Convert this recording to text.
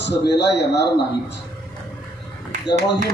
सभेला येणार नाहीत. त्यामुळे ही.